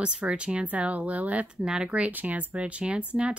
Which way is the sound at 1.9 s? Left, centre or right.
Right.